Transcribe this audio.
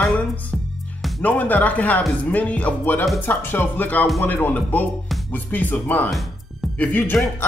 Islands, knowing that I could have as many of whatever top shelf liquor I wanted on the boat was peace of mind. If you drink, I